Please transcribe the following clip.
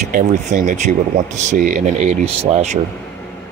Everything that you would want to see in an 80s slasher.